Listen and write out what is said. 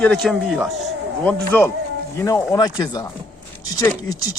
Gereken bir ilaç. Rondizol yine ona keza. Çiçek, iç.